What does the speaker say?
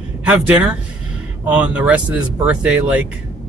Have dinner on the rest of this birthday-like.